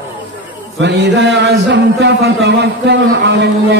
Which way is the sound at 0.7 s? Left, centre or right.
Right.